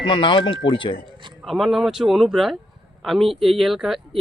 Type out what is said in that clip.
আপনার নাম এবং পরিচয়? আমার নাম হচ্ছে অনুপ রায়। আমি এই এলাকা।